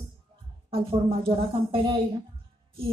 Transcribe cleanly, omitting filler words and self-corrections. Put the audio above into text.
al por mayor acá en Pereira. Y